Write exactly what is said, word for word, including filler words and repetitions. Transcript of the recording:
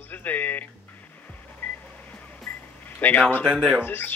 Dizer. Não atendeu.